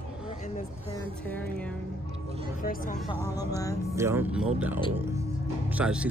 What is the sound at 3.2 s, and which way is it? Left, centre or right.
Speech, centre.